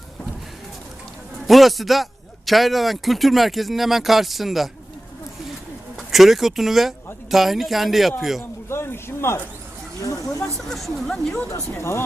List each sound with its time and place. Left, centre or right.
1.5 s speech: centre
6.0 s speech: centre
8.7 s speech: left
10.0 s speech: left
10.7 s speech: centre
11.8 s speech: left